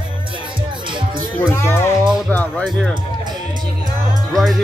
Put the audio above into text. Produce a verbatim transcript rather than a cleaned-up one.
This is what it's all about right here. Right here.